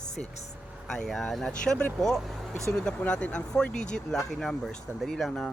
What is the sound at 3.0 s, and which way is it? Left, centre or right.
Speech, left.